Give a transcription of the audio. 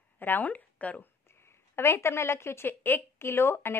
Round કરો. હવે અહીં તમને લખ્યું છે 1 કિલો અને